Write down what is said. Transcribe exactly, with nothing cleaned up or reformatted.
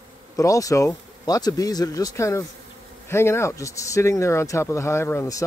But also lots of bees that are just kind of hanging out, just sitting there on top of the hive or on the side.